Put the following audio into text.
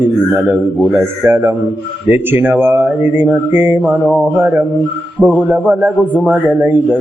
വിമല വിപുലസ്ഥലം ദക്ഷിണവാരിധി മധ്യേ മനോഹരം ബഹുലഫലകുസുമജലയുത.